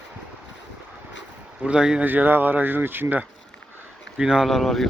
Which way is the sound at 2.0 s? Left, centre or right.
Right.